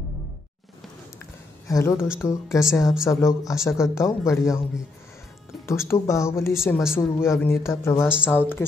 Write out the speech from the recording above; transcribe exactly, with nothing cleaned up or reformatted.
Hello दोस्तों, कैसे हैं आप सब लोग। आशा करता हूँ बढ़िया होंगे। दोस्तों, बाहुबली से मशहूर हुए अभिनेता प्रभास साउथ के।